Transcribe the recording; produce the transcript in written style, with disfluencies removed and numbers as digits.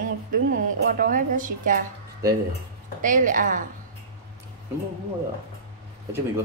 Twb mus ua rau thiab tab sis cas teb li as. Muaj,